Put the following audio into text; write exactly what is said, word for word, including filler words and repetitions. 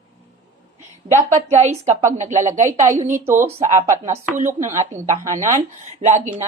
Dapat guys, kapag naglalagay tayo nito sa apat na sulok ng ating tahanan, lagi na